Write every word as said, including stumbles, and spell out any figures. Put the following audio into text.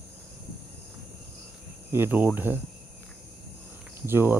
ये रोड है जो।